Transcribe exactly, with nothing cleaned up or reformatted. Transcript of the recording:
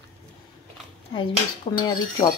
आज भी इसको मैं अभी चॉप।